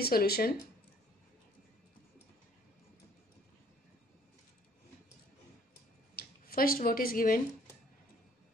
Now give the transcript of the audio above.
Solution. First, what is given?